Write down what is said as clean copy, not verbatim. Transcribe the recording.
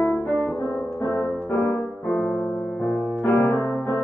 (no speech)